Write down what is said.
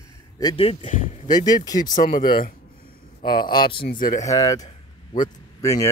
They did keep some of the options that it had with being